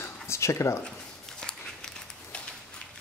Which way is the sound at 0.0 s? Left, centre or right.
Left.